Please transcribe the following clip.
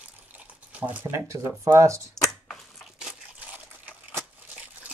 My connectors up first.